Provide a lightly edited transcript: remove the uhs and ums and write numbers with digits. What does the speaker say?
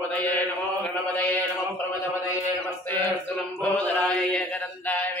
నమో గణపతయే నమో ప్రమదపతయే నమస్తే అస్తు లంబోదరాయ ఏకదంతాయ.